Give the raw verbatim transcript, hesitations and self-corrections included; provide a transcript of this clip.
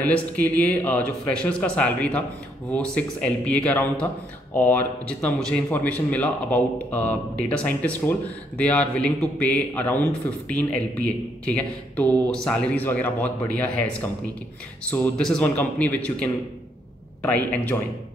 Analyst के लिए जो फ्रेशर्स का सैलरी था वो six L P A के अराउंड था और जितना मुझे इन्फॉर्मेशन मिला about data scientist role, they are willing to pay around fifteen L P A, ठीक है। तो सैलरीज वगैरह बहुत बढ़िया है इस कंपनी की। So this is one company which you can try and join.